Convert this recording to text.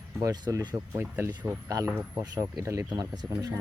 বয়স 40 হোক, 45 হোক, কালো হোক, ফর্সা হোক, এটা নিয়ে তোমার কাছে কোনো সমস্যা?